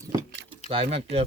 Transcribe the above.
สายแม่เกลือ